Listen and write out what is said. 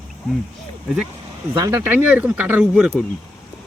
এই যে জালটা টাইনিয়ে এরকম কাটার উপরে করবি।